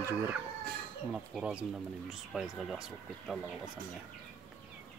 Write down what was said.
Жіберіп, мына қоразым да, міне, 100%-ға жақсы болып кетті, Алла қаласа, міне.